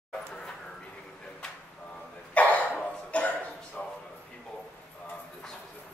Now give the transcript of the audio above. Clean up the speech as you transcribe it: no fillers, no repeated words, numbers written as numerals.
During her meeting with him, that he had thoughts of himself and other people, that specifically.